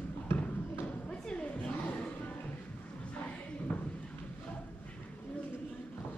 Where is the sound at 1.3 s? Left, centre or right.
Left.